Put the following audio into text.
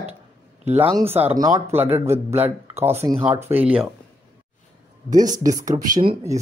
Lungs are not flooded with blood, causing heart failure. This description is